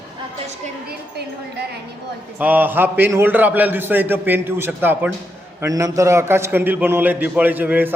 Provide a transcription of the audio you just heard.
आकाशकंदील, pen holder आणि ball. हा पेन होल्डर आपल्याला दिसतोय, इथं पेन ठेवू शकता आपण. आणि नंतर आकाश कंदील बनवलं आहे दिवाळीच्या वेळेस.